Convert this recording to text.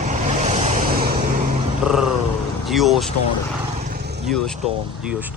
Jio stone, Jio stone, Jio.